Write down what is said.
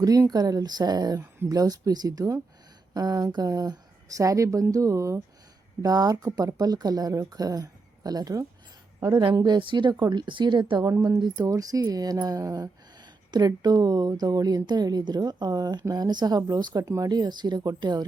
Green colour blouse piece ಇದ್ದು, ಸ್ಯಾರಿ ಬಂದು dark purple colour. ಅವರು ನಮಗೆ ಸೀರೆ ತೊಗೊಂಡು ಬಂದು ತೋರಿಸಿ, ಥ್ರೆಡ್ಡು ತೊಗೊಳ್ಳಿ ಅಂತ ಹೇಳಿದರು. ನಾನು ಸಹ ಬ್ಲೌಸ್ ಕಟ್ ಮಾಡಿ ಸೀರೆ ಕೊಟ್ಟೆ ಅವ್ರಿಗೆ.